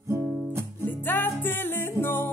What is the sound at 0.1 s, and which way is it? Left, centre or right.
Music, right.